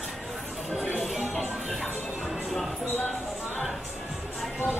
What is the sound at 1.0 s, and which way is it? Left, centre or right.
Music, centre.